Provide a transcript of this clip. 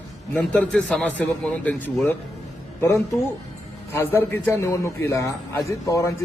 नंतरचे समाजसेवक म्हणून त्यांची ओळख. परंतु खासदारकीच्या निवडणुकीला अजित पवारांची.